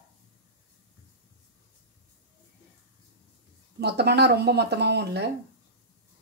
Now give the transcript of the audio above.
மொத்தமானா ரொம்ப மொத்தமாகவும் இல்லை.